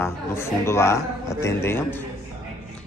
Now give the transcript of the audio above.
No fundo lá, atendendo.